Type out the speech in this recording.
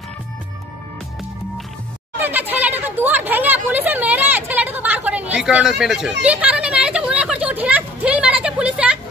ছেলেটাকে দুয়ার ভেঙে পুলিশে মেরে ছেলেটাকে বার করে নিয়ে। কি কারণে মেরেছে? কি কারণে মেরেছে মনে করছে ও ঢিল মেরেছে পুলিশে।